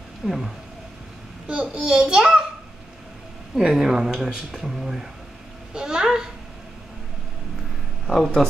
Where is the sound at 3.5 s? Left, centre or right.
Centre.